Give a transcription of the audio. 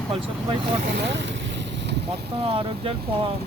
కలుషితమైపోవటంలో మొత్తం ఆరోగ్యాలు.